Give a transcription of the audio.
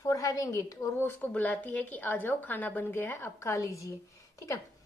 For having it, और वो उसको बुलाती है कि आ जाओ, खाना बन गया है, आप खा लीजिए, ठीक है।